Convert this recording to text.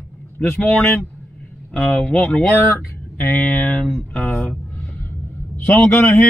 This morning, wanting to work, and so I'm gonna